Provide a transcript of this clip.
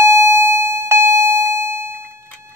(no speech)